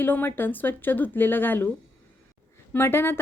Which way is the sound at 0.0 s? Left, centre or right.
Left.